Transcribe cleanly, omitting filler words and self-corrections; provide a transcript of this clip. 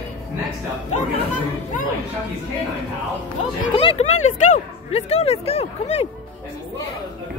Next up, we're gonna move like Chucky's canine pal. Come on, come on, let's go. Let's go, let's go. Come on.